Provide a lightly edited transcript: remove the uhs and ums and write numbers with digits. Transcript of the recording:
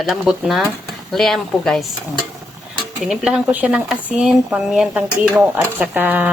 Lambot na liempo, guys. Tinimplahan ko siya ng asin, pamintang pino at saka